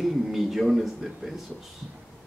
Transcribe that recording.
Millones de pesos.